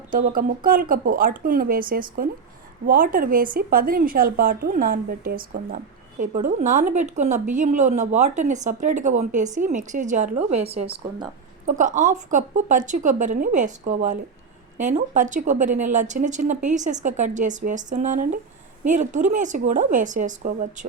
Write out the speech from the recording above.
ఒక ముక్కాలు కప్పు అటుకులను వేసేసుకొని వాటర్ వేసి 10 నిమిషాల పాటు నానబెట్టేసుకుందాం. ఇప్పుడు నానబెట్టుకున్న బియ్యంలో ఉన్న వాటర్ని సపరేట్గా వంపేసి మిక్సీ జార్లో వేసేసుకుందాం. ఒక హాఫ్ కప్పు పచ్చి కొబ్బరిని వేసుకోవాలి. నేను పచ్చి కొబ్బరిని ఇలా చిన్న చిన్న పీసెస్గా కట్ చేసి వేస్తున్నానండి. మీరు తురిమేసి కూడా వేసేసుకోవచ్చు.